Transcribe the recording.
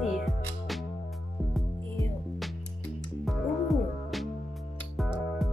Ew. Ooh.